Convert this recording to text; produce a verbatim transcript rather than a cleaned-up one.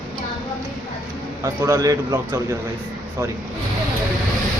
आज थोडा late blog चालू केला गाईस, सॉरी.